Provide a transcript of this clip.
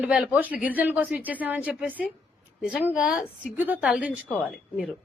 2000 పోస్టులు గిరిజనుల కోసం ఇచ్చేసామని చెప్పేసి నిజంగా సిగ్గుతో తలదించుకోవాలి మీరు.